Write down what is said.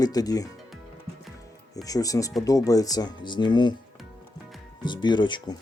Тоді, якщо всім сподобається, зніму збірочку.